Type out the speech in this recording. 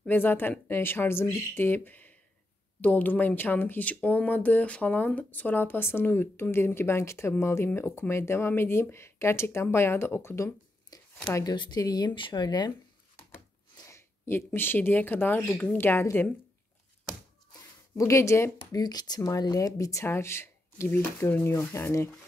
Ve zaten şarjım bitti. Doldurma imkanım hiç olmadı falan. Sonra Alparslan'ı uyuttum. Dedim ki ben kitabımı alayım ve okumaya devam edeyim. Gerçekten bayağı da okudum. Hatta göstereyim şöyle. 77'ye kadar bugün geldim. Bu gece büyük ihtimalle biter gibi görünüyor. Yani.